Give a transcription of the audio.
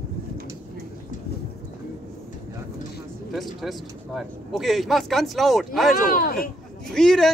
Test, Test, nein. Okay, ich mach's ganz laut. Also, Frieden.